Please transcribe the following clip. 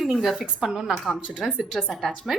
நீங்கள் ஃபிக்ஸ் பண்ணணும்னு நான் காமிச்சிடுறேன். Citrus attachment.